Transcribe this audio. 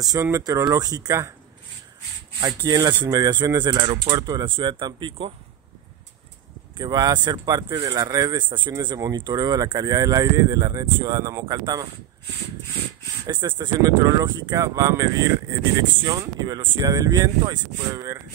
Estación meteorológica aquí en las inmediaciones del aeropuerto de la ciudad de Tampico, que va a ser parte de la red de estaciones de monitoreo de la calidad del aire de la red ciudadana Mocaltama. Esta estación meteorológica va a medir dirección y velocidad del viento. Ahí se puede ver.